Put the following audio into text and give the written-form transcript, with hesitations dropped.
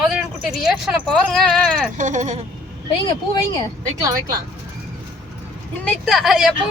மாதிரியான குட்டி ரியாக்ஷனை பாருங்க. வைங்க, பூ வைங்க. வைக்கலாம் வைக்கலாம். இன்னைக்கு தான் எப்போ.